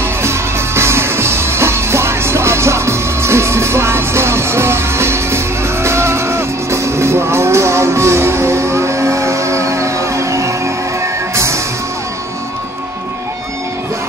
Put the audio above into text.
Wow, wow, yeah.